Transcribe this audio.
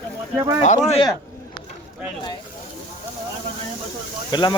સારું છે. કેટલામાં?